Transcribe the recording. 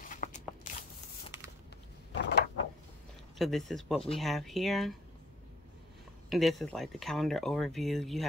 So this is what we have here. And this is like the calendar overview. You